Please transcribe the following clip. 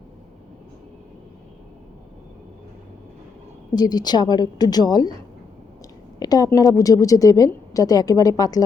দিয়ে দিচ্ছে আবার একটু জল। এটা আপনারা বুঝে বুঝে দেবেন যাতে একেবারে পাতলা।